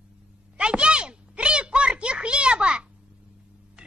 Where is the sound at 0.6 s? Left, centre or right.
Right.